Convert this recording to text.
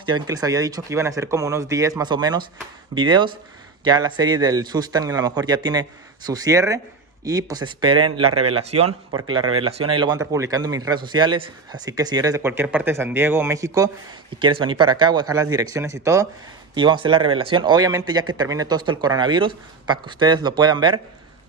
Ya ven que les había dicho que iban a hacer como unos 10 más o menos videos. Ya la serie del Sustang a lo mejor ya tiene su cierre. Y pues esperen la revelación, porque la revelación ahí la voy a andar publicando en mis redes sociales. Así que si eres de cualquier parte de San Diego, México, y quieres venir para acá, voy a dejar las direcciones y todo. Y vamos a hacer la revelación, obviamente ya que termine todo esto el coronavirus, para que ustedes lo puedan ver.